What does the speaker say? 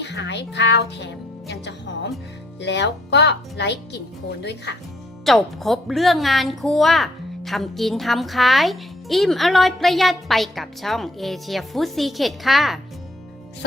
หายคาวแถมยังจะหอม แล้วก็ไร้กลิ่นโคลนด้วยค่ะ จบครบเรื่องงานครัวทำกินทำขาย อิ่มอร่อยประหยัดไปกับช่องเอเชียฟู้ดซีเคร็ตค่ะ